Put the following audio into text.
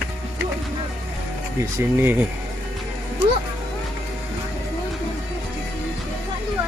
Di sini. Bu.